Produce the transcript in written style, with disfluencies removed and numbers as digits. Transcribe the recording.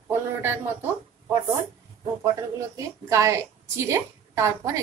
15টার মতো পটল, এবং পটলগুলোকে গায়ে চিড়ে তারপর।